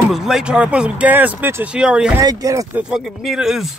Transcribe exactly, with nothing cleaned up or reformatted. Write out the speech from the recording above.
Was late trying to put some gas, bitch, and she already had gas. The fucking meter is.